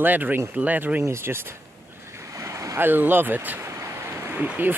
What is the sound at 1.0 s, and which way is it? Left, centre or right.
Speech, right.